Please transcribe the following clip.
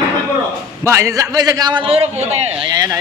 Ba, sa ka Marlboro, puta. Ayan, ayan.